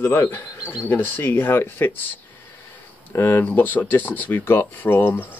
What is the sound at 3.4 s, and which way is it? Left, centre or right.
A man's voice, left.